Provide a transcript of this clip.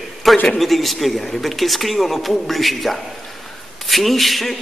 Poi tu mi devi spiegare perché scrivono pubblicità. Finisce.